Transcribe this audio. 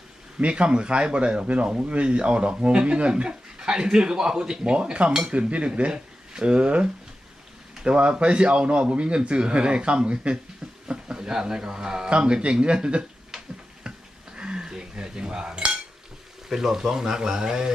ມີຄຳກໍຂາຍບໍ່ໄດ້ດອກພີ່ນ້ອງ ບໍ່ມີໃຜເອົາດອກ ບໍ່ມີເງິນ. ຂາຍຖືກກໍບໍ່ເອົາຕິ. ບໍ່ ຄຳມັນຂຶ້ນພິລຶກເດ້. ແຕ່ວ່າໃຜຊິເອົາເນາະ ບໍ່ມີເງິນຊື້ໄດ້ຄຳ. ຢ້ານແລ້ວກໍຫາ ຄຳກໍເຈັງເງິນ. ເຈັງແທ້ເຈັງວ່າ. ເປັນຮອບສອງໜັກຫຼາຍ.